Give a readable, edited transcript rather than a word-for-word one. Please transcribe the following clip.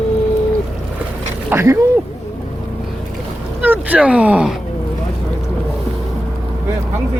아이고. 으짜. 왜 방생?